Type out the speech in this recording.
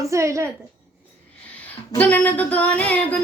Söyle hadi.